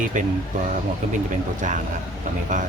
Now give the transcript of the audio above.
เป็นตัวหมวกเครื่องบินจะเป็นตัวจางนะครับตอนนี้ก็